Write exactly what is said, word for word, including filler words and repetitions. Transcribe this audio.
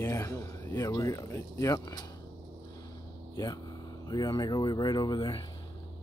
Yeah, yeah, we, yep. Yeah, we gotta make our way right over there.